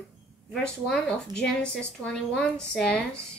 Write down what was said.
Verse 1 of Genesis 21 says,